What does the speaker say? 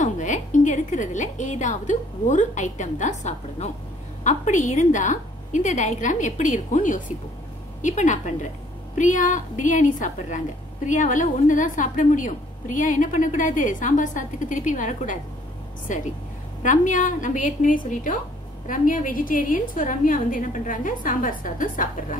அவங்க இங்க இருக்கிறதுல ஏதாவது ஒரு ஐட்டம் தான் சாப்பிடணும். அப்படி இருந்தா இந்த டயக்ராம் எப்படி இருக்கும்னு யோசிப்போம். இப்ப நான் பண்றேன். பிரியா பிரியாணி சாப்பிடுறாங்க. பிரியாவால ஒண்ணுதான் சாப்பிட முடியும். பிரியா என்ன பண்ணக்கூடாது? சாம்பார் சாதத்துக்கு திருப்பி வரக்கூடாது. சரி, ரம்யா நம்ம ஏற்கனவே சொல்லிட்டோம், ரம்யா வெஜிடேரியன். ஸோ ரம்யா வந்து என்ன பண்றாங்க? சாம்பார் சாதம் சாப்பிடுறாங்க.